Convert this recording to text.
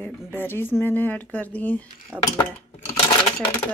Berries मैंने add कर दी हैं। अब मैं राइस ऐड कर।